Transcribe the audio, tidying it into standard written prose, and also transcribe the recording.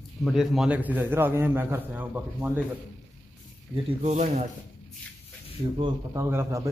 मंडी से सामान लेकर सीधा इधर आ गए हैं। मैं घर से आया हूँ बाकी सामान लेकर। ये ट्यूबरोज लाए हैं आज, ट्यूबरोज पत्ता वगैरह सब।